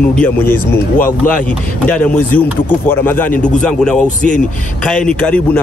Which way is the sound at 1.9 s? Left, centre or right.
Centre.